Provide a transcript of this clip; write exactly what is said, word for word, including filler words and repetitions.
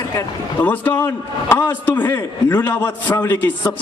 तो मुस्कान, आज तुम्हें लुनावत फैमिली की सबसे।